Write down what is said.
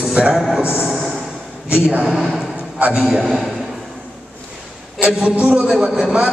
Superarnos día a día. El futuro de Guatemala.